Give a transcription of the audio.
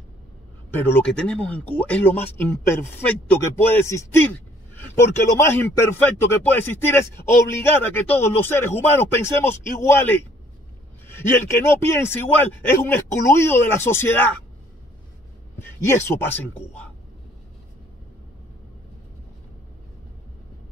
Pero lo que tenemos en Cuba es lo más imperfecto que puede existir. Porque lo más imperfecto que puede existir es obligar a que todos los seres humanos pensemos iguales. Y el que no piensa igual es un excluido de la sociedad. Y eso pasa en Cuba.